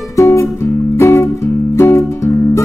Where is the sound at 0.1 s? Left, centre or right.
Left.